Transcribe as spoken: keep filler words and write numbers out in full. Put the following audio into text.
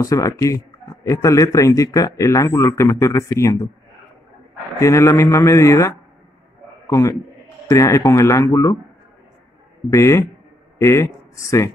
Entonces aquí esta letra indica el ángulo al que me estoy refiriendo. Tiene la misma medida con el, con el ángulo B E C.